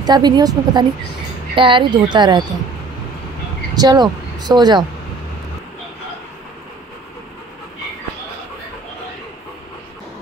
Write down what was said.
भी नहीं है उसमें, पता नहीं पैर ही धोता रहता है। चलो सो जाओ।